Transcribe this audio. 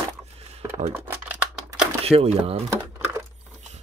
Archelon.